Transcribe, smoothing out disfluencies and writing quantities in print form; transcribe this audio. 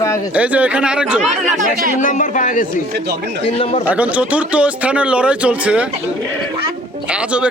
এই যে এখানে আরেকজন। 3 নম্বর পাওয়া গেছি, 3 নম্বর। এখন চতুর্থ স্থানের লড়াই চলছে। আজব।